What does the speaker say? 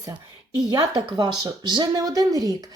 І я так квашу вже не один рік.